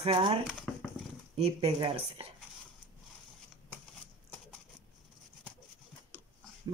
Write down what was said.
Y pegársela.